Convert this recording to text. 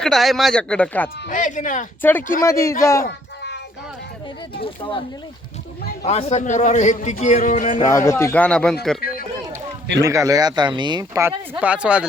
इकडं आहे माझ्याकडं काच. चढकी मध्ये जा. असं करो रे, हे तिकी. अगं, ती गाणं बंद कर. निघालोय आता आम्ही. 5 वाजले.